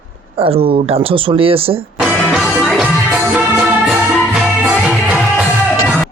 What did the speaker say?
আৰু ডান্সো চলি আছে।